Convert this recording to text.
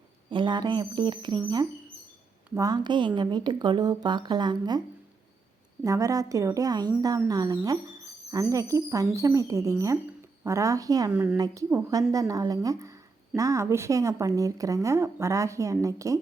எல்லாரும் எப்படி இருக்கிறீங்க? வாங்க எங்கள் வீட்டு கொலுவை பார்க்கலாங்க. நவராத்திரியோடைய 5ஆம் நாளுங்க. அன்றைக்கு பஞ்சமி தேதிங்க. வராகி அன்னைக்கு உகந்த நாளுங்க. நான் அபிஷேகம் பண்ணியிருக்கிறேங்க வராகி அன்னைக்கு.